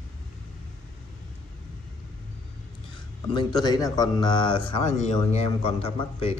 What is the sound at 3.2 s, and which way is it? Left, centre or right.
Speech, centre.